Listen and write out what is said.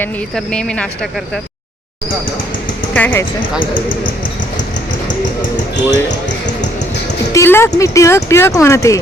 यांनी इतर नेहमी नाश्ता करतात. काय खायचं? काय खायचं? पोहे. टिळक, मी टिळक टिळक म्हणते.